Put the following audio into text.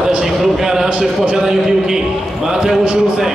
Serdecznie Klub Garaż w posiadaniu piłki Mateusz Rusek.